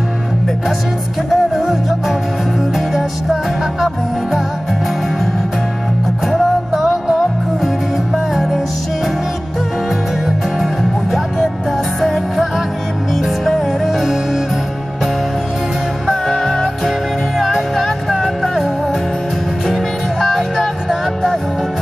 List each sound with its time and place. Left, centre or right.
1.3 s music: centre
6.2 s music: centre
10.2 s music: centre
16.1 s music: centre
19.7 s music: centre